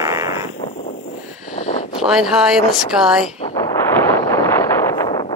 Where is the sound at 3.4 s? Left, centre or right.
Centre.